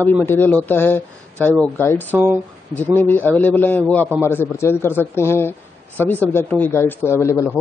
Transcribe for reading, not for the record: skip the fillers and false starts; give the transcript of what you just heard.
भी मटेरियल होता है, चाहे वो गाइड्स हों, जितने भी अवेलेबल हैं वो आप हमारे से परचेज कर सकते हैं। सभी सब्जेक्टों की गाइड्स तो अवेलेबल हो।